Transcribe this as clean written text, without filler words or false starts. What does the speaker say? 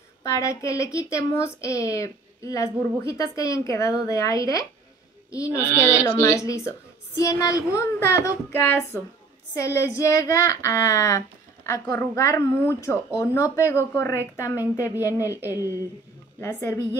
Para que le quitemos las burbujitas que hayan quedado de aire y nos quede lo más liso. Si en algún dado caso se les llega a corrugar mucho o no pegó correctamente bien la servilleta,